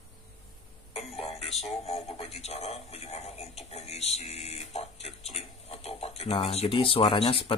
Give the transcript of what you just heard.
Bang Deso mau berbagi cara bagaimana untuk mengisi paket Slim atau paket Nah, jadi suaranya seperti